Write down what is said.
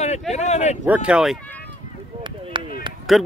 Get on it. Work, Kelly. Good.